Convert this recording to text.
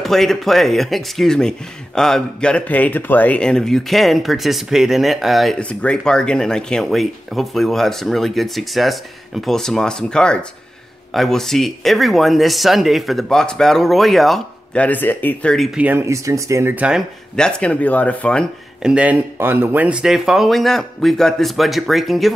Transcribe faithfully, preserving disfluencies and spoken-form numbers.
Play to play, excuse me. Uh, gotta pay to play, and if you can participate in it, uh, it's a great bargain, and I can't wait. Hopefully we'll have some really good success and pull some awesome cards. I will see everyone this Sunday for the Box Battle Royale. That is at eight thirty p m Eastern Standard Time. That's gonna be a lot of fun. And then on the Wednesday following that, we've got this budget break and giveaway.